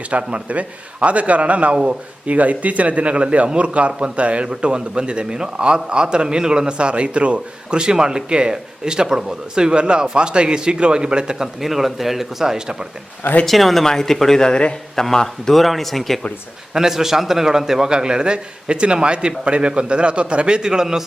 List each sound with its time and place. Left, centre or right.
0.1 s a man's voice: right
1.7 s speech: right
2.2 s speech: right
11.6 s speech: centre
13.4 s a man's voice: centre; by 15.0 s left
15.1 s speech: centre
16.7 s speech: centre